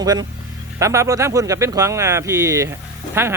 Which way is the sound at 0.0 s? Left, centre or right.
Centre.